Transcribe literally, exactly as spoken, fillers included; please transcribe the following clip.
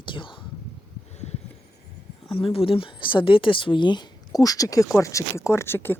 Діло. А ми будемо садити свої кущики, корчики, корчики.